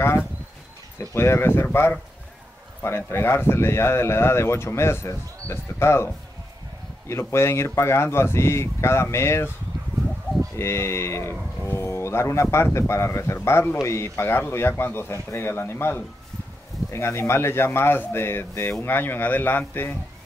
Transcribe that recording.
Se puede reservar para entregársele ya de la edad de 8 meses, destetado. Y lo pueden ir pagando así cada mes, o dar una parte para reservarlo y pagarlo ya cuando se entregue el animal. En animales ya más de un año en adelante,